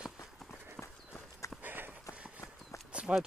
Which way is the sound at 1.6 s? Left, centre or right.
Right.